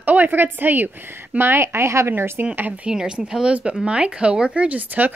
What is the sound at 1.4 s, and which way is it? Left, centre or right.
Speech, right.